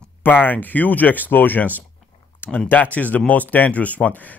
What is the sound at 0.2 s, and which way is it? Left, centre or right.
Speech, left.